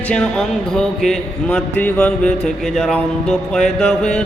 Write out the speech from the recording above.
অন্ধকে মাতৃগর্ভে থেকে যারা অন্ধ পয়দা হয়ে।